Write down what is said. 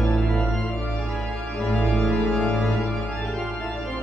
(no speech)